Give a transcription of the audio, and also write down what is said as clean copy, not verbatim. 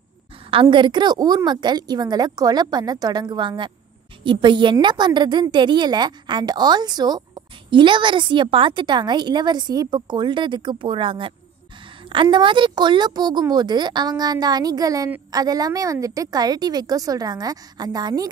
அங்கே இருக்கிற ஊர் மக்கள் இவங்களை கொலை பண்ண தொடங்குவாங்க. இப்போ என்ன பண்ணுறதுன்னு தெரியலை. அண்ட் ஆல்சோ இளவரசியை பார்த்துட்டாங்க. இளவரசியை இப்போ கொல்றதுக்கு போகிறாங்க. அந்த மாதிரி கொல்ல போகும்போது அவங்க அந்த அணிகலன் அதெல்லாமே வந்துட்டு கழட்டி வைக்க சொல்கிறாங்க. அந்த